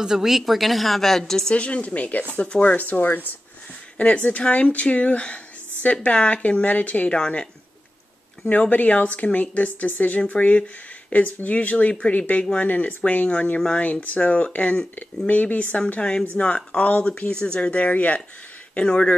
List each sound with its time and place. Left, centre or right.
0.0 s a woman's voice: centre
1.5 s speech: left
4.0 s speech: left
8.5 s speech: left
16.0 s speech: centre